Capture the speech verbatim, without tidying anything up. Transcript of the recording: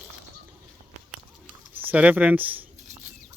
సరే ఫ్రెండ్స్.